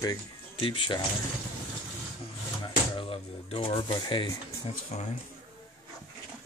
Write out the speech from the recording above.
Big deep shower. I'm not sure I love the door, but hey, that's fine.